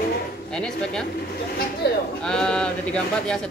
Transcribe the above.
Nah, ini speknya. Udah 34 ya.